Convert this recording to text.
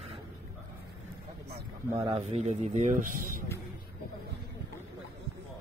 Maravilha de Deus.